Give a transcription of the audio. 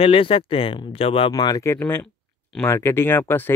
ले सकते हैं। जब आप मार्केट में मार्केटिंग आपका सही।